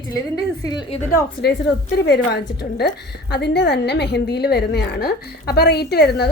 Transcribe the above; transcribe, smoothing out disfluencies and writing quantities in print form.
ഇതിന്റെ ഓക്സിഡൈസർ ഒത്തിരി പേര് വാങ്ങിച്ചിട്ടുണ്ട്. അതിന്റെ തന്നെ മെഹന്തിയിൽ വരുന്നതാണ്. അപ്പോൾ റേറ്റ് വരുന്നത്